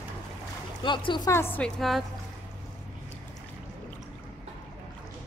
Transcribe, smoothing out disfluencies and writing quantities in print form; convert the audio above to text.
Not too fast, sweetheart.